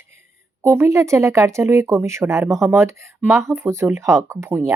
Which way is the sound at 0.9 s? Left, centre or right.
Right.